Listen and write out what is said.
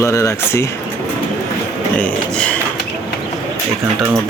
রাখছি। এই এখানটার মধ্যে।